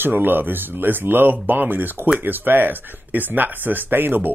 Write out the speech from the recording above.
Love. It's love bombing. It's quick. It's fast. It's not sustainable.